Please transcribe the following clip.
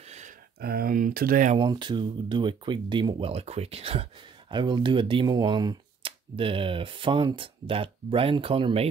Today I want to do a quick demo, well, a quick, I will do a demo on the font that Brian Connor made.